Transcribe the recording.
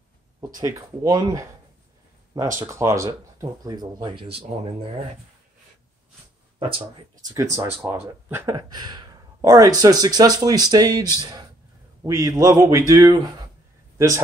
We'll take one master closet. I don't believe the light is on in there. That's all right. It's a good size closet. All right, so successfully staged. We love what we do. This